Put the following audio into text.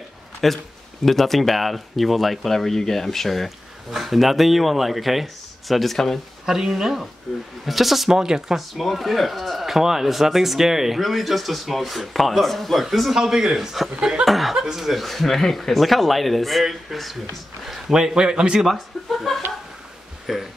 There's nothing bad. You will like whatever you get, I'm sure. Nothing you won't like, okay? So just come in. How do you know? It's just a small gift, come on. Small gift. Come on, it's nothing scary. Really just a small gift. Promise. Look, look, this is how big it is, okay? This is it. Merry Christmas. Look how light it is. Merry Christmas. Wait, wait, wait, let me see the box. Yeah. Okay.